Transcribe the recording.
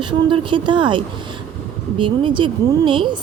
সুন্দর খেতে হয়। বেগুনের যে গুণ নেই।